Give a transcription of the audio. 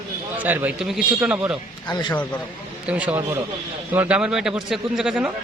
চার ভাই। তুমি কি ছোট না বড়? আমি সবার বড়। তুমি সবার বড়। তোমার গ্রামের বাড়িটা পড়ছে কোন জায়গা যেন?